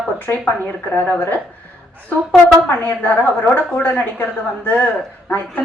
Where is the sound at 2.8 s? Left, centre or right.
Left.